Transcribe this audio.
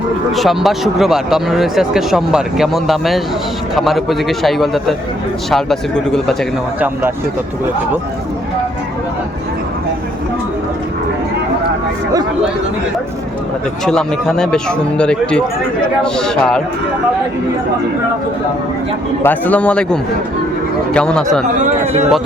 সোমবার শুক্রবার, তো আমরা রয়েছে আজকে সোমবার। কেমন দামে খামার উপযোগী শাহিওয়াল জাতের ষাঁড় বাছুর গরুগুলো বাচ্চা কেনা হচ্ছে, আমরা আজকে তথ্যগুলো দেবো। আমরা দেখছিলাম এখানে বেশ সুন্দর একটি ষাঁড়। ভাই, আসসালামু আলাইকুম, কেমন আছেন? কত?